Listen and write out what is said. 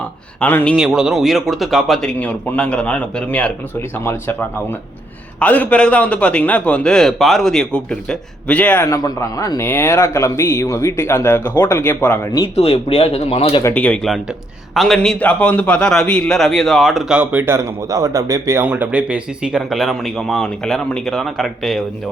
ஆனால் நீங்கள் இவ்வளோ தூரம் உயிரை கொடுத்து காப்பாற்றுறீங்க ஒரு பொண்ணாங்கிறதுனால எனக்கு பெருமையாக இருக்குன்னு சொல்லி சமாளிச்சிடுறாங்க அவங்க. அதுக்கு பிறகு தான் வந்து பார்த்தீங்கன்னா இப்போ வந்து பார்வதியை கூப்பிட்டுக்கிட்டு விஜயா என்ன பண்ணுறாங்கன்னா நேராக கிளம்பி இவங்க வீட்டுக்கு அந்த ஹோட்டலுக்கே போகிறாங்க. நீத்துவை எப்படியாச்சும் வந்து மனோஜை கட்டிக்க வைக்கலான்ட்டு. அங்கே நீ அப்போ வந்து பார்த்தா ரவி இல்லை, ரவி ஏதோ ஆர்டருக்காக போயிட்டாருங்கும் போது அவர்கிட்ட அப்படியே அவங்கள்ட்ட அப்படியே பேசி சீக்கிரம் கல்யாணம் பண்ணிக்கோமா, நீ கல்யாணம் பண்ணிக்கிறதானா கரெக்டு, இந்த.